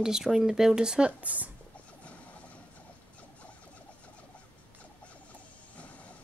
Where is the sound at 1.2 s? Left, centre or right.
Right.